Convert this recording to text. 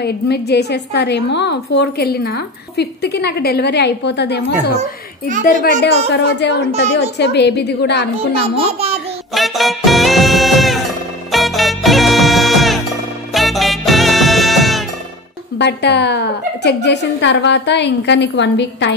Admit చేసేస్తారేమో, 4కి వెళ్ళిన 5th నాకు డెలివరీ అయిపోతుందేమో, సో ఇద్దరు బర్త్డే ఒక రోజే ఉంటుంది, వచ్చే బేబీది కూడా అనుకున్నాము. బట్ చెక్ చేసిన తర్వాత ఇంకా నీకు 1 వీక్ టైం.